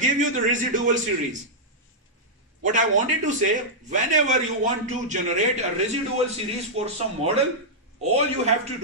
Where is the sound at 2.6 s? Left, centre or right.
Right.